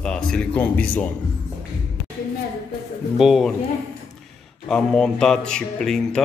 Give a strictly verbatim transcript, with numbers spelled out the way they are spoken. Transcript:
Da, silicon Bison. Bun. Am montat și plinta.